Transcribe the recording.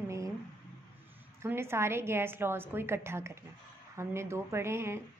में हमने सारे गैस लॉज को इकट्ठा करना। हमने दो पढ़े हैं।